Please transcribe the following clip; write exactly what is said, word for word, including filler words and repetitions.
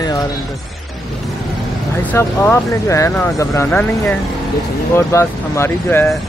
यार अंदर। भाई साहब, आपने जो है ना घबराना नहीं है और बस हमारी जो है।